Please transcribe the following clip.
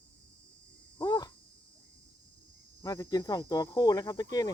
โอ้ น่าจะกินสองตัวคู่นะครับตะกี้นี่